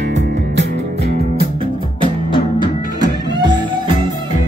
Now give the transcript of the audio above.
(no speech)